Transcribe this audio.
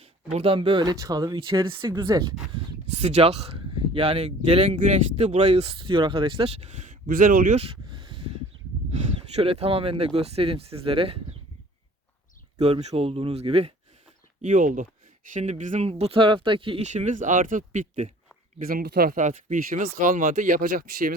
Buradan böyle çıkalım. İçerisi güzel. Sıcak. Yani gelen güneş de burayı ısıtıyor arkadaşlar. Güzel oluyor. Şöyle tamamen de göstereyim sizlere. Görmüş olduğunuz gibi iyi oldu. Şimdi bizim bu taraftaki işimiz artık bitti. Bizim bu tarafta artık bir işimiz kalmadı. Yapacak bir şeyimiz